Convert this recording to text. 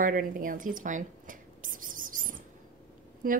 Or anything else. He's fine. Psst, psst, psst. You